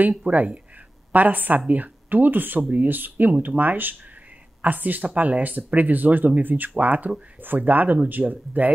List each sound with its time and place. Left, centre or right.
0.3 s speech: right